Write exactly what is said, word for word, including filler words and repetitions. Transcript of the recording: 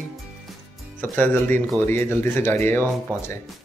सबसे जल्दी इनको हो रही है, जल्दी से गाड़ी आए और हम पहुँचे।